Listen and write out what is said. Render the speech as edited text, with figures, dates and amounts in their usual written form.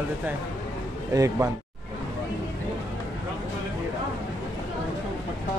एक बंद।